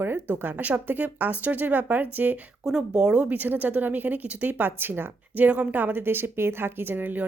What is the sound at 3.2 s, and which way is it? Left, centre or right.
Speech, right.